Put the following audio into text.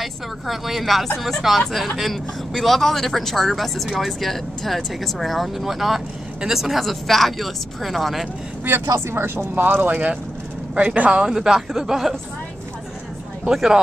So we're currently in Madison, Wisconsin, and we love all the different charter buses we always get to take us around and whatnot. And this one has a fabulous print on it. We have Kelsey Marshall modeling it right now in the back of the bus. Look at all.